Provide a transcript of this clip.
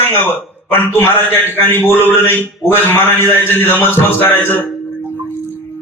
सांगावं, पण तुम्हाला त्या ठिकाणी बोलवलं नाही, उगाच मनाने जायचं, तिथं मचमच करायचं.